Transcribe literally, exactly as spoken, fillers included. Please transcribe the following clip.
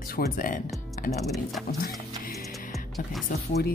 Towards the end. I know I'm gonna use that one. Okay, so forty.